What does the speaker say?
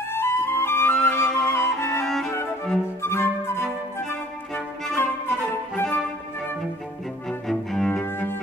(no speech)